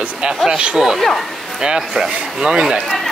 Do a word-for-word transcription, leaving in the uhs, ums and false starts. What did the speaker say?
Az epres volt? Ja. Epres. Na mindegy.